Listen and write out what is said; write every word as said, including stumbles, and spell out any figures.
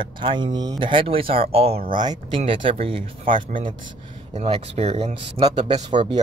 Tiny. The headways are all right. I think that's every five minutes in my experience. Not the best for B.